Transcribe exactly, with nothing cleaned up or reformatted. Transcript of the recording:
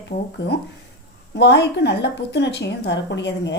போக்கும், வாய்க்கு நல்ல புத்துணர்ச்சியும் தரக்கூடியதுங்க.